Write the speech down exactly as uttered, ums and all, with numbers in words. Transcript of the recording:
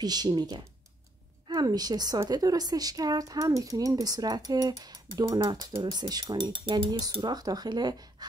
پیشی می‌گن. هم می‌شه ساده درستش کرد، هم می‌تونین به صورت دونات درستش کنید، یعنی یه سوراخ داخل.